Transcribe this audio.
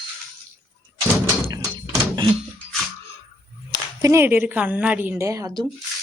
പിന്നെ ഇവിടെ ഒരു കണ്ണാടിയുണ്ട്, അതും.